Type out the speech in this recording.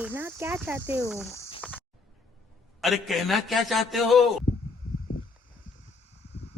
कहना क्या चाहते हो? अरे, कहना क्या चाहते हो?